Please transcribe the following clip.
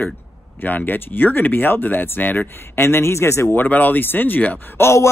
John Goetsch. You're going to be held to that standard. And then he's going to say, well, what about all these sins you have? Oh,